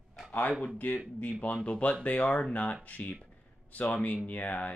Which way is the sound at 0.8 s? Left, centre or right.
Left.